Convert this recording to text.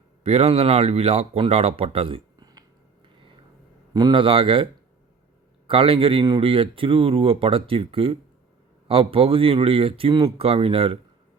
பிறந்தநாள் விழா கொண்டாடப்பட்டது. முன்னதாக கலைஞரினுடைய திருவுருவ படத்திற்கு அப்பகுதியினுடைய திமுகவினர்.